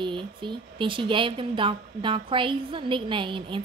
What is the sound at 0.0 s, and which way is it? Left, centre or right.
Speech, right.